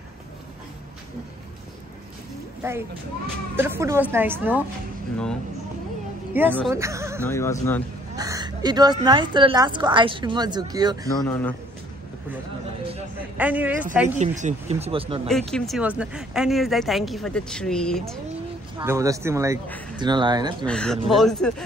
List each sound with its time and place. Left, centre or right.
2.6 s a woman's voice: centre
6.3 s speech: centre
7.2 s speech: centre
8.2 s a sound: centre
9.0 s a woman's voice: centre
11.1 s speech: centre
13.4 s speech: centre
14.1 s speech: right
15.2 s speech: centre
18.8 s a woman's voice: centre
20.6 s speech: centre